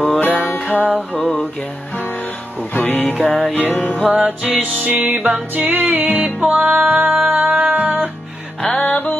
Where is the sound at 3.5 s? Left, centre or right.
Left.